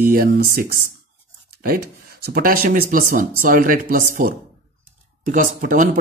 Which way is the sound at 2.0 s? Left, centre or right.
Right.